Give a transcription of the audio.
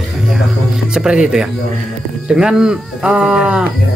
Seperti itu ya. Dengan